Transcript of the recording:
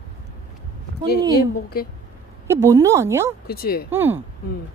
언니. 얘 뭐게? 얘 먼로 아니야? 그치? 응. 응.